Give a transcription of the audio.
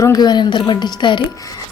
करून घेऊ आणि नंतर बड्डेची तयारी.